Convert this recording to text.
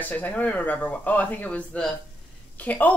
I don't even remember what. Oh, I think it was the. Oh,